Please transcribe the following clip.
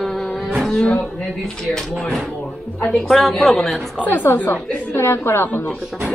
これはコラボのやつか。そうそうそう。それはコラボの。